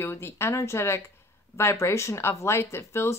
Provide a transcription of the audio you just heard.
The energetic vibration of light that fills